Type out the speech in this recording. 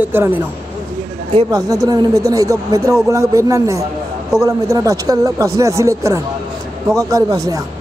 කරන්න එනවා. ඒ ප්‍රශ්න තුන වෙන මෙතන එක මෙතන ඔයගොල්ලන්ගේ පෙන්නන්නේ නැහැ. ඔයගොල්ලෝ මෙතන ටච් කරලා ප්‍රශ්නයක් සිලෙක්ට් කරන්න. මොකක් හරි ප්‍රශ්නයක්.